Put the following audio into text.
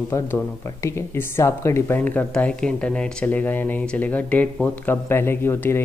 पर, दोनों पर, ठीक है। इससे आपका डिपेंड करता है कि इंटरनेट चलेगा या नहीं चलेगा। डेट बहुत कम पहले की होती रही।